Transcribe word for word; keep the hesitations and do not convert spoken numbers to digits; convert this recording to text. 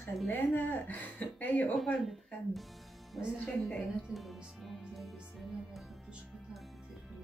خلانا اي over نتخنق. وأنا نصيحة شايفة إيه؟ للبنات اللي جسمهم زي جسمنا، ما يحطوش قطع كتير في.